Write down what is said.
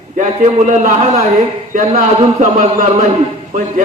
ज्याचे मुलं लहान आहे त्यांना अजून समजणार नाही, पण.